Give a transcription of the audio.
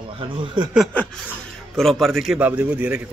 Mano. Però a parte il kebab devo dire che